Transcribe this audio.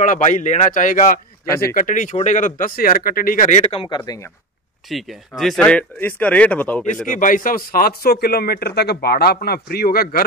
वाला भाई लेना चाहेगा, जैसे कटड़ी छोड़ेगा तो 10,000 कटड़ी का रेट कम कर देंगे हम। ठीक है। जिस रेट, इसका रेट बताओ पहले। इसकी भाई साहब 700 किलोमीटर तक भाड़ा अपना फ्री होगा, घर।